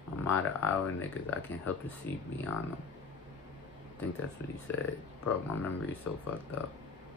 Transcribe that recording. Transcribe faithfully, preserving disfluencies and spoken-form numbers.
I'm out of our niggas, I can't help to see beyond them. I think that's what he said. Bro, my memory is so fucked up.